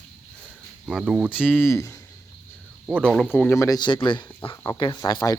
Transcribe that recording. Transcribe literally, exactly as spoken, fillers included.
มาดูที่ โอ้ดอกลำโพงยังไม่ได้เช็คเลยอ่ะเอาแค่สายไฟ